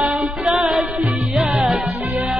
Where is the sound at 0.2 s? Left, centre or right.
Centre.